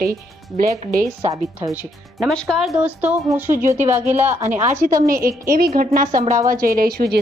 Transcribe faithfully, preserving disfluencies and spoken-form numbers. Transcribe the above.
Black day સાબિત થયો છે. નમસ્કાર દોસ્તો, હું છું જ્યોતિ વાઘેલા અને આજે તમને એક એવી ઘટના સંભળાવવા જઈ રહી છું જે.